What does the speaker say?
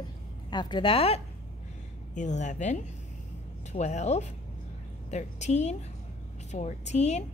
After that, 11, 12, 13, 14.